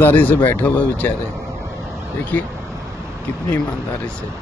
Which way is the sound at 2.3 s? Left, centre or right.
Left.